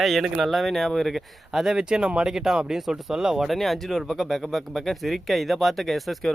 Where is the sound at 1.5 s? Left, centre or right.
Centre.